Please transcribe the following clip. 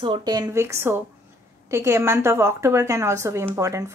हो, 10 वीक्स हो, ठीक है। Month of October can also be important.